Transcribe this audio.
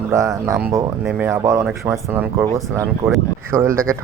আমরা নামবো, নেমে আবার অনেক সময় স্নান করব, স্নান করে শরীরটাকে।